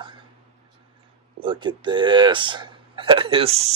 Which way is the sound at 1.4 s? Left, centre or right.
Centre.